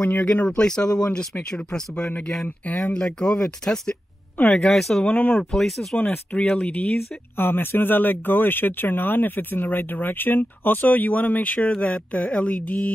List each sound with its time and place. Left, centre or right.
0.0 s speech: left
0.3 s speech: left
5.0 s mantra: left
5.4 s speech: centre
5.9 s mantra: left
7.3 s speech: left
11.7 s mantra: left